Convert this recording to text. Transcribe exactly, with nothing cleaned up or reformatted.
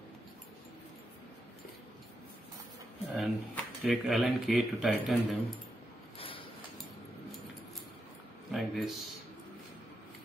And take Allen key to tighten them like this.